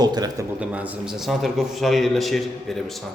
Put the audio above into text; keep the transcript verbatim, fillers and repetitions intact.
Sol tərəfdə burada mənzilimizin sanitar qovşağı yerləşir. Belə bir sanitar.